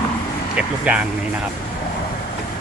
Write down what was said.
เก็บลูกยางนี้นะครับ